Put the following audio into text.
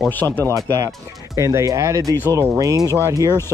or something like that. And they added these little rings right here.